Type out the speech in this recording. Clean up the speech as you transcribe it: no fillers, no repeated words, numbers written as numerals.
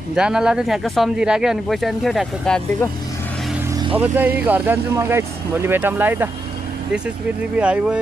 जानलाई चाहिँ ठ्याक्क सम्झिरहेको अनि पैसा पनि थियो, ठ्याक्क काटिदिएको। अब चाहिँ घर जान्छु म गाइस, भोलि भेटौँला है त। This is PGB highway.